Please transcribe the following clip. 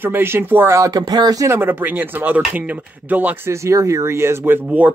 Transformation for comparison, I'm going to bring in some other Kingdom Deluxes here. Here he is with War.